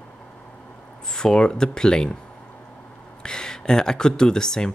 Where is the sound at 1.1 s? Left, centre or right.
Centre.